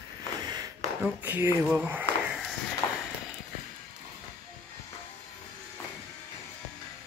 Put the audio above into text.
Okay, well.